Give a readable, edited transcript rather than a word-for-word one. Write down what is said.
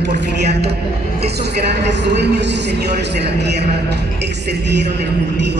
Porfiriato, esos grandes dueños y señores de la tierra extendieron el cultivo.